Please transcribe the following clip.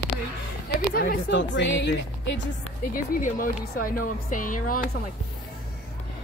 Every time I spell brain, it gives me the emoji, so I know I'm saying it wrong. So I'm like.